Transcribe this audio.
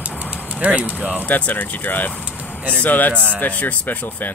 There you go. That's Energy Drive. Energy So that's your special fan.